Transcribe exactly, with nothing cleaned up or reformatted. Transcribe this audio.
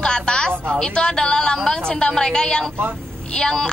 Ke atas itu adalah lambang cinta mereka yang yang.